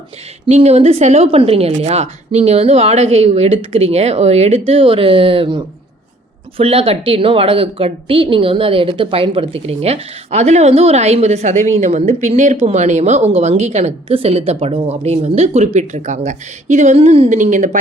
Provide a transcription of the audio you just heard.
நீங்கள் வந்து செலவு பண்ணுறீங்க இல்லையா, நீங்கள் வந்து வாடகை எடுத்துக்கிறீங்க, எடுத்து ஒரு ஃபுல்லாக கட்டிடணும், வாடகை கட்டி நீங்கள் வந்து அதை எடுத்து பயன்படுத்திக்கிறீங்க. அதில் வந்து ஒரு 50% வந்து பின்னேற்பு மானியமாக உங்கள் வங்கி கணக்குக்கு செலுத்தப்படும் அப்படின்னு வந்து குறிப்பிட்டிருக்காங்க. இது வந்து நீங்கள் இந்த